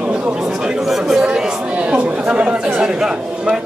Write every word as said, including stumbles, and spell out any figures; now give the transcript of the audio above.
頭の中に猿が。